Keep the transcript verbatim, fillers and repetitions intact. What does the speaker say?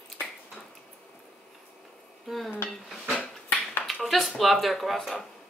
Mm. I just love their kielbasa.